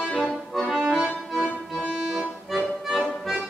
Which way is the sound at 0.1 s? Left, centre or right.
Centre.